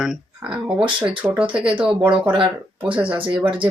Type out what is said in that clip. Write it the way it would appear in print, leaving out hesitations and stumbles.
হ্যাঁ, অবশ্যই ছোট থেকে তো বড় করার প্রসেস আছে। এবার যে।